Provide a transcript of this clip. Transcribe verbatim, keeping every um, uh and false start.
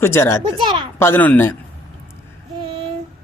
குஜராத். குஜராத். பதினொன்று. ம்.